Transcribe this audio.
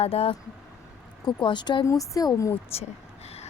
দাদা খুব কষ্ট হয় মুছতে, ও মুছছে।